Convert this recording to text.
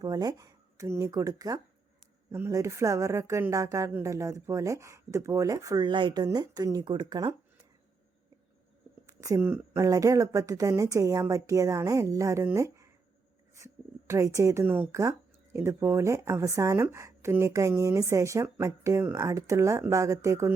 പോലെ തുന്നി കൊടുക്കുക. നമ്മളൊരു ഫ്ലവറൊക്കെ ഉണ്ടാക്കാറുണ്ടല്ലോ, അതുപോലെ ഇതുപോലെ ഫുള്ളായിട്ടൊന്ന് തുന്നി കൊടുക്കണം. വളരെ എളുപ്പത്തിൽ തന്നെ ചെയ്യാൻ പറ്റിയതാണ്. എല്ലാവരും ഒന്ന് ട്രൈ ചെയ്ത് നോക്കുക. ഇതുപോലെ അവസാനം തുന്നിക്കഴിഞ്ഞതിന് ശേഷം മറ്റ് അടുത്തുള്ള ഭാഗത്തേക്കൊന്ന്.